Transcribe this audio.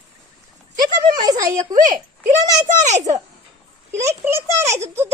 तिथं बी म्हैस आहे एक वे, तिला नाही चारायचं, तिला एकटीला चारायचं. तू.